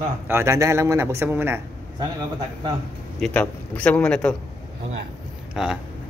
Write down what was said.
Oh, dahan-dahan lang muna. Buksan mo muna. Saan ka papatak ito? Dito. Buksan mo muna to. Oo nga. Ah.